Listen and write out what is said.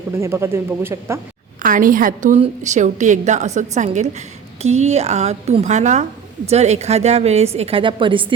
हे बघा, तुम्ही बघू शकता. आणि ह्यातून शेवटी एकदा असंच सांगेल की तुम्हाला जर एखाद्या वेळेस एखाद्या परिस्थितीत.